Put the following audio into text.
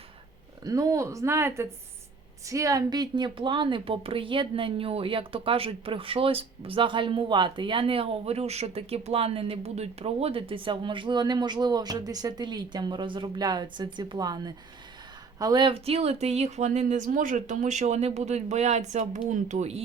Ну, знаєте, ці амбітні плани по приєднанню, як то кажуть, прийшлось загальмувати. Я не говорю, що такі плани не будуть проводитися, можливо, неможливо, вже десятиліттями розробляються ці плани. Але втілити їх вони не зможуть, тому що вони будуть боятися бунту.